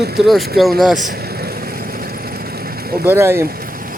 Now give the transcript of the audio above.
Тут трошки у нас обираємо.